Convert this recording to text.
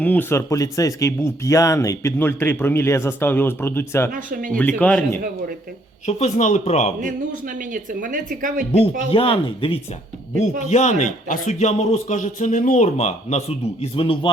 Мусор, поліцейський був п'яний, під 0,3 промілі я заставив його продуться в Нащо мені це ви лікарні. зараз говорите? Щоб ви знали правду. Не нужно мені це. Мене цікавить Був підпал. п'яний, дивіться, був Підпал п'яний, а характера. суддя Мороз каже, це не норма на суду. І звинуватив.